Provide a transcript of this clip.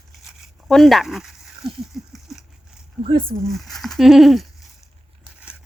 คนดัง มือซุ่ม อืม